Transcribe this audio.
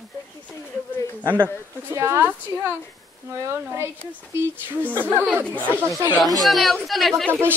Ando. Já? No jo, no. Rachel speech. A pak tam půjdeš.